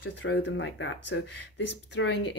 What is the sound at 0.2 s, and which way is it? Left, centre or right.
Speech, left.